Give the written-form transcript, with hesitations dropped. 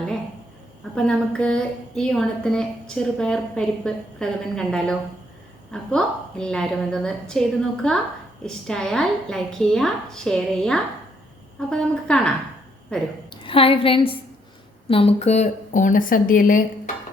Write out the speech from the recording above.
അല്ലേ? അപ്പം നമുക്ക് ഈ ഓണത്തിന് ചെറുപയർ പരിപ്പ് പ്രഥമൻ കണ്ടാലോ? അപ്പോൾ എല്ലാവരും ഇതൊന്ന് ചെയ്ത് നോക്കുക. ഇഷ്ടമായാൽ ലൈക്ക് ചെയ്യുക, ഷെയർ ചെയ്യുക. അപ്പോൾ നമുക്ക് കാണാം, വരൂ. ഹായ് ഫ്രണ്ട്സ്, നമുക്ക് ഓണസദ്യയിൽ